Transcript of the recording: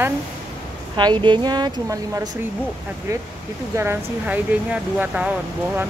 HID-nya cuma 500.000 upgrade, itu garansi HID-nya 2 tahun, bohlam.